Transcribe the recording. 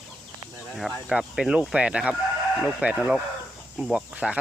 นะครับกับเป็นลูกแฝดนะครับ ลูกแฝดนรก บวกสา